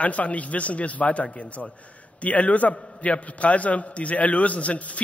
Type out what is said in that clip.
Einfach nicht wissen, wie es weitergehen soll. Die Erlöser der Preise, die sie erlösen, sind